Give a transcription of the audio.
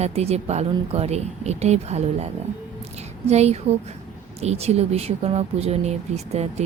যে পালন করে, এটাই ভালো লাগা। যাই হোক, এই ছিল বিশ্বকর্মা পুজো নিয়ে বিস্তারিত।